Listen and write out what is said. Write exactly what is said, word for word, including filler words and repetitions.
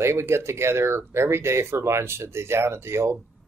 They would get together every day for lunch at the down at the old